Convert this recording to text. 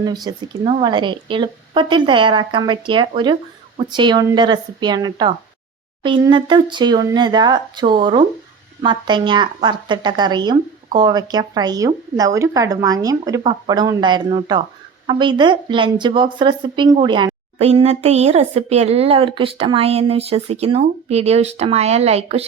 വിശ്വസിക്കുന്നു. വളരെ എളുപ്പത്തിൽ തയ്യാറാക്കാൻ പറ്റിയ ഒരു ഉച്ചയൂണിന്റെ റെസിപ്പിയാണ് കേട്ടോ. അപ്പോൾ ഇന്നത്തെ ഉച്ചയൂണിന് ഇതാ ചോറും മത്തങ്ങ വറുത്തിട്ട കറിയും കോവയ്ക്ക ഫ്രൈയും ഇതാ ഒരു കടുമാങ്ങയും ഒരു പപ്പടവും ഉണ്ടായിരുന്നു കേട്ടോ. അപ്പോൾ ഇത് ലഞ്ച് ബോക്സ് റെസിപ്പിയും കൂടിയാണ്. അപ്പോൾ ഇന്നത്തെ ഈ റെസിപ്പി എല്ലാവർക്കും ഇഷ്ടമായി എന്ന് വിശ്വസിക്കുന്നു. വീഡിയോ ഇഷ്ടമായാൽ ലൈക്ക്.